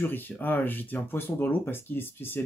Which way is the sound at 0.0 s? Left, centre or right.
Left.